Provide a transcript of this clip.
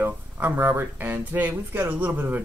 I'm Robert, and today we've got a little bit of a